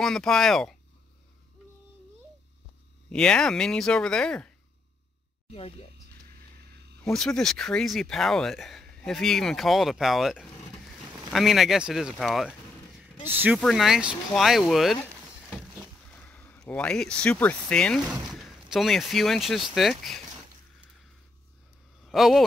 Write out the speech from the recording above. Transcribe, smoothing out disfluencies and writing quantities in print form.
On the pile. Yeah, Minnie's over there. Yard yet. What's with this crazy pallet? If you even call it a pallet. I mean, I guess it is a pallet. Super nice plywood. Light, super thin. It's only a few inches thick. Oh, whoa.